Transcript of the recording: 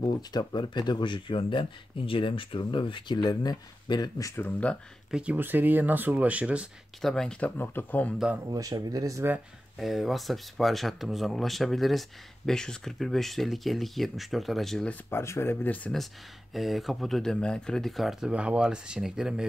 Bu kitapları pedagojik yönden incelemiş durumda ve fikirlerini belirtmiş durumda. Peki bu seriye nasıl ulaşırız? Kitabenkitap.com'dan ulaşabiliriz ve WhatsApp sipariş hattımızdan ulaşabiliriz. 541 552 52 74 aracılığıyla sipariş verebilirsiniz. Kaput ödeme, kredi kartı ve havale seçenekleri mevcut.